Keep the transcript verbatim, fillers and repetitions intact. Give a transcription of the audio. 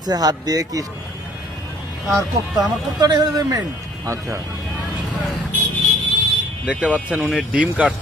হাত দিয়ে কি আর কোপ্তা, আমার কোপ্তাটাই হলো মেইন। আচ্ছা, দেখতে পাচ্ছেন উনি ডিম কাটছে।